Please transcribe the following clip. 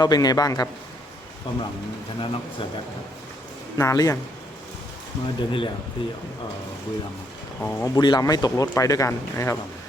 เราเป็นไงบ้างครับ ความหลังชนะน็อกเสือแบล็คครับ นานหรือยัง เมื่อเดือนที่แล้วที่บุรีรัมย์ อ๋อบุรีรัมย์ไม่ตกรถไปด้วยกันนะครับ ครับ